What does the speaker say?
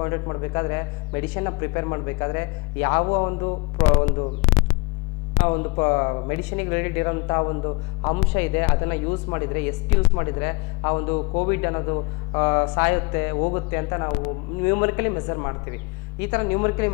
Out ಮಾಡಬೇಕಾದ್ರೆ, ಮೆಡಿಷನ್ನ prepare ಮಾಡಬೇಕಾದ್ರೆ ಯಾವ ಒಂದು ಮೆಡಿಷನಿಗೆ ರಿಲೇಟೆಡ್ ಇರೋಂಥ ಒಂದು ಅಂಶ ಇದೆ, ಅದನ್ನು ಯೂಸ್ ಮಾಡಿದರೆ, ಎಷ್ಟು ಯೂಸ್ ಮಾಡಿದರೆ ಆ ಒಂದು ಕೋವಿಡ್ ಅನ್ನೋದು ಸಾಯುತ್ತೆ, ಹೋಗುತ್ತೆ ಅಂತ ನಾವು ನ್ಯೂಮರಿಕಲಿ ಮೆಸರ್ ಮಾಡ್ತೀವಿ. ಈ ಥರ ನ್ಯೂಮರಿಕಲಿ.